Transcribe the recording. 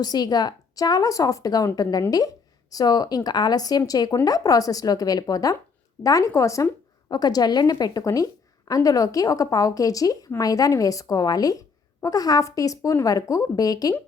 జ్యూసీగా చాలా సాఫ్ట్గా ఉంటుందండి. సో ఇంకా ఆలస్యం చేయకుండా ప్రాసెస్లోకి వెళ్ళిపోదాం. దానికోసం ఒక జల్లెడని పెట్టుకుని అందులోకి ఒక పావు కేజీ మైదాని వేసుకోవాలి. ఒక half tea spoon వరకు బేకింగ్.